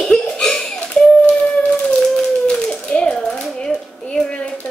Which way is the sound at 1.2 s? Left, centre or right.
Left.